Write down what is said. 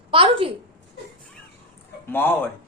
পাউরুটি। মামা বাড়ি।